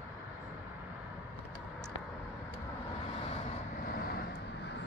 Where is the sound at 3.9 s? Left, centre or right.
Left.